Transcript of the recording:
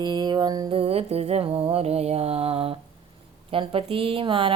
वंदू तुझ मोरया. गणपती महाराज.